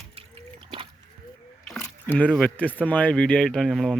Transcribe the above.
ഇന്നൊരു വ്യത്യസ്തമായ വീഡിയോ ആയിട്ടാണ് നമ്മൾ.